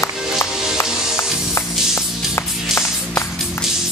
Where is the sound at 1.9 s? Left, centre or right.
Left.